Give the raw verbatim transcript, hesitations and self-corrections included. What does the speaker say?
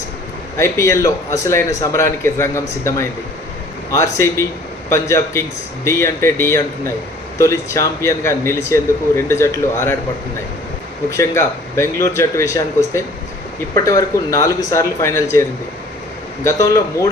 ఐపీఎల్లో అసలైన సమరానికి రంగం సిద్ధమైంది. ఆర్సీబీ, పంజాబ్ కింగ్స్ ఢీ అంటే ఢీ అంటున్నాయి. తొలి ఛాంపియన్గా నిలిచేందుకు రెండు జట్లు ఆరాటపడుతున్నాయి. ముఖ్యంగా బెంగళూరు జట్టు విషయానికి వస్తే ఇప్పటి వరకు నాలుగు సార్లు ఫైనల్ చేరింది. గతంలో మూడు.